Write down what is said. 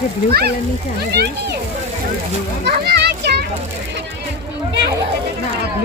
Blue કલરની છે, આને જોયું? બ્લુ. ના, આ.